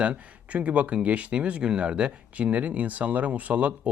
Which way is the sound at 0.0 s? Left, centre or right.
Right.